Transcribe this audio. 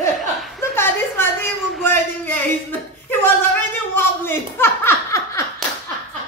Look at this man, didn't even go anywhere. He was already wobbling.